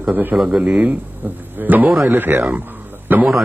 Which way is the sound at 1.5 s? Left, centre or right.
Right.